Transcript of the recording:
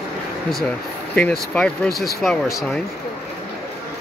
There's a famous Five Roses flower sign.